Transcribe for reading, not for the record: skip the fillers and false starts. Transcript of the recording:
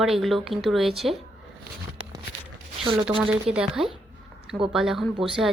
এগুলোও কিন্তু রয়েছে। চলো তোমাদেরকে দেখাই। গোপাল এখন বসে আছে।